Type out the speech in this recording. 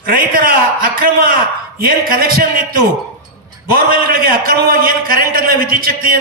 ರೈತರ ಅಕ್ರಮ ಏನ್ ಕನೆಕ್ಷನ್ ಇತ್ತು, ಬೋರ್ವೆಲ್ಗಳಿಗೆ ಅಕ್ರಮವಾಗಿ ಏನ್ ಕರೆಂಟ್ ಅನ್ನ ವಿದ್ಯುತ್ ಶಕ್ತಿಯನ್ನು.